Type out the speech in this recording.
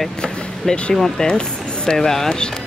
Literally want this so bad.